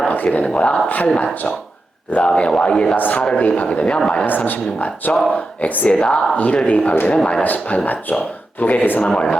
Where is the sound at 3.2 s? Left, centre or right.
Left.